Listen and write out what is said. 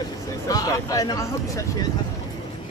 And I hope it's actually hasn't.